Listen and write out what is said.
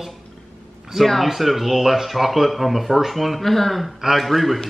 So when you said it was a little less chocolate on the first one, I agree with you.